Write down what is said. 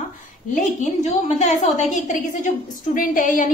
लेकिन जो मतलब ऐसा होता है कि एक तरीके से जो स्टूडेंट है यानी।